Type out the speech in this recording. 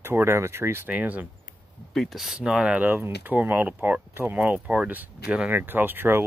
Tore down the tree stands and beat the snot out of them, tore them all apart, just got in there and caused trouble.